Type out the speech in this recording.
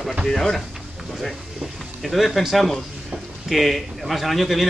A partir de ahora. No sé. Entonces pensamos que además el año que viene.